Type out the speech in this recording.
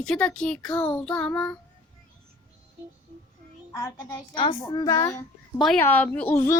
2 dakika oldu ama Arkadaşlar aslında bayağı bir uzun.